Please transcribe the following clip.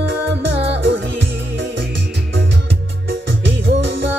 Māʻohi. Iho.